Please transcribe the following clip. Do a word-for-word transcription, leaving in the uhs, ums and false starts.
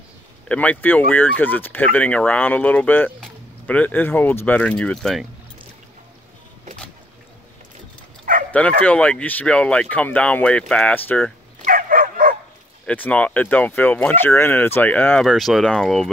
It might feel weird 'cause it's pivoting around a little bit, but it, it holds better than you would think. Doesn't it feel like you should be able to like come down way faster? It's not, it don't feel, once you're in it, it's like, ah, I better slow down a little bit.